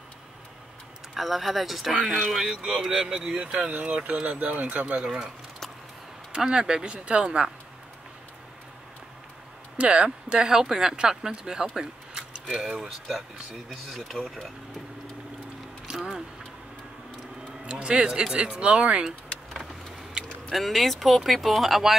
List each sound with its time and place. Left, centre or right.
1.1 s speech: centre; by 5.1 s right
6.3 s speech: centre
9.8 s speech: right
11.7 s a sound: centre
13.7 s speech: centre
17.6 s speech: centre
19.5 s vehicle: centre
20.5 s speech: centre